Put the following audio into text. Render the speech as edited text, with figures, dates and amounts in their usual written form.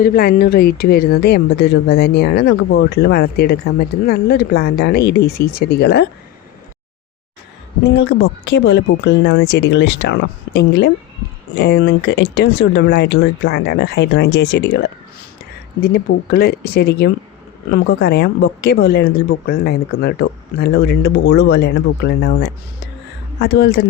ഒരു പ്ലാന്റിന് റേറ്റ് വരുന്നത് 80 രൂപ തന്നെയാണ്. നമുക്ക് പോട്ടിൽ വളർത്തിയെടുക്കാൻ പറ്റുന്ന നല്ലൊരു പ്ലാന്റാണ് ഈ ഡേസി ചെടികൾ. നിങ്ങൾക്ക് ബൊക്കെ പോലെ പൂക്കളുണ്ടാവുന്ന ചെടികൾ ഇഷ്ടമാണോ? എങ്കിലും നിങ്ങൾക്ക് ഏറ്റവും സ്യൂട്ടബിൾ ആയിട്ടുള്ളൊരു പ്ലാന്റാണ് ഹൈഡ്രാഞ്ചിയ ചെടികൾ. ഇതിന്റെ പൂക്കൾ ശരിക്കും നമുക്കൊക്കെ അറിയാം, ബൊക്കെ പോലെയാണ് ഇതിൽ പൂക്കളുണ്ടായി നിൽക്കുന്നത് കേട്ടോ. നല്ല ഉരുണ്ട് ബോൾ പോലെയാണ് പൂക്കളുണ്ടാവുന്നത്. അതുപോലെ തന്നെ.